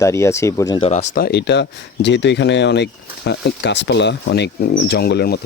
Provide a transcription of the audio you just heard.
দাঁড়িয়ে আছি এই পর্যন্ত রাস্তা। এটা যেহেতু এখানে অনেক গাছপালা, অনেক জঙ্গলের মতো।